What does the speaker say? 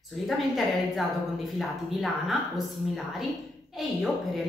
Solitamente è realizzato con dei filati di lana o similari e io per realizzare